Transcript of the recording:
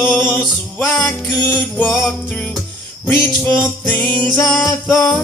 So I could walk through, reach for things I thought.